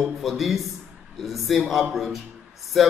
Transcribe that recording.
For this, it's the same approach.